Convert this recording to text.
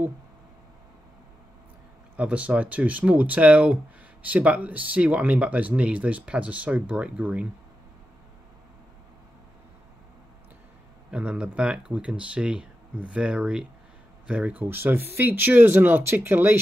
Other side too. Small tail. See what I mean about those knees? Those pads are so bright green. And then the back we can see very, very cool. So features and articulation.